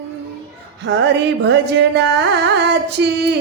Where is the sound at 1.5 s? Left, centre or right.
Right.